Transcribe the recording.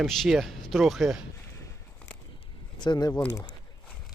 Ще трохи. Це не воно.